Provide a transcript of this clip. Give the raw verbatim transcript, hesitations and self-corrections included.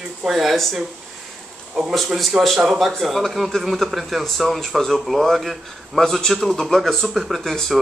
Conhece algumas coisas que eu achava bacana. Você fala que não teve muita pretensão de fazer o blog, mas o título do blog é super pretensioso.